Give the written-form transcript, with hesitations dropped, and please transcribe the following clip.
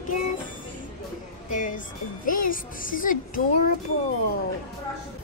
Guess. There's this. This is adorable.